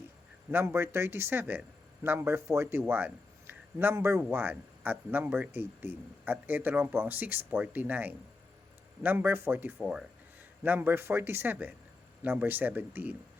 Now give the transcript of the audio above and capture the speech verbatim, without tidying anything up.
Number thirty-seven, number forty-one, number one, at number eighteen. At ito naman po ang six forty-nine, number forty-four, number forty-seven, number seventeen,